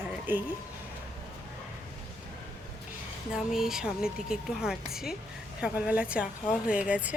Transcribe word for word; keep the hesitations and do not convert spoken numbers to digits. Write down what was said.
আর এই আমি এই সামনের দিকে একটু হাঁটছি। সকালবেলা চা খাওয়া হয়ে গেছে।